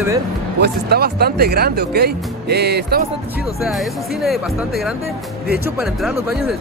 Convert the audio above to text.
Ver, pues está bastante grande, ¿ok? Está bastante chido, o sea, es un cine bastante grande. De hecho, para entrar a los baños del